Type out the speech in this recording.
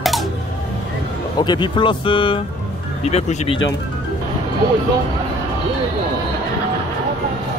오케이, B 플러스 292점. 보고 있어?